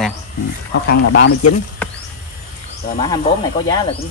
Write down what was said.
Khó khăn là 39. Rồi mã 24 này có giá là cũng.